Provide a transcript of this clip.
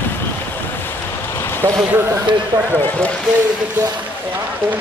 Kappen nog steeds Kappen. Op 2 is het de